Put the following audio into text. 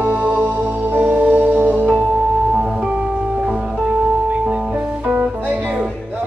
Thank you.